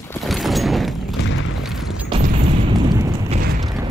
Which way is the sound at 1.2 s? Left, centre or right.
Left.